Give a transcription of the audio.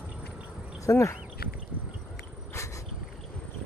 Saan na?